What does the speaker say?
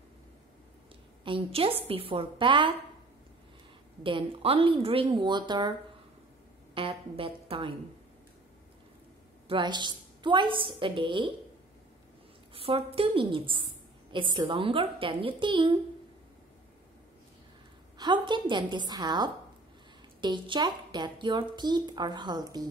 And just before bed, then only drink water at bedtime. Brush twice a day for 2 minutes. It's longer than you think. How can dentists help? They check that your teeth are healthy.